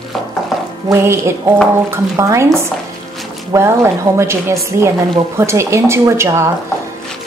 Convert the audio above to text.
Way it all combines well and homogeneously, and then we'll put it into a jar.